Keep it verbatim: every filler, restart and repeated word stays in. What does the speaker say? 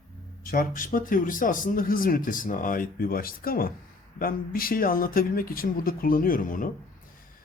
Çarpışma teorisi aslında hız ünitesine ait bir başlık ama ben bir şeyi anlatabilmek için burada kullanıyorum onu.